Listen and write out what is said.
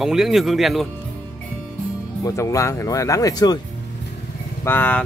Bóng liếng như gương đen luôn. Một dòng loa phải nói là đáng để chơi. Và.